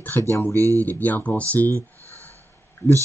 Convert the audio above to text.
Très bien moulé, il est bien pensé. Le